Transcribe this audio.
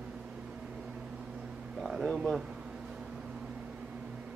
Caramba.